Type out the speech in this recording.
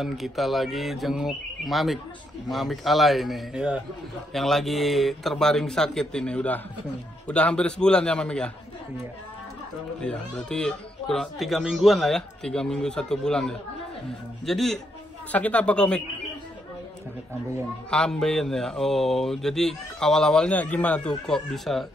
Kita lagi jenguk Mamik Alay ini ya, yang lagi terbaring sakit ini udah hampir sebulan ya Mamik ya. Iya. Iya, berarti kurang 3 mingguan lah ya, 3 minggu 1 bulan ya. Jadi sakit apa kau, Mik? Sakit ambeien. Ambeien ya. Oh, jadi awal-awalnya gimana tuh kok bisa